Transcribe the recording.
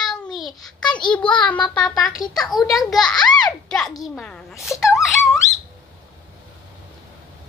Elmi, kan ibu sama papa kita udah gak ada. Gimana sih kamu, Elmi?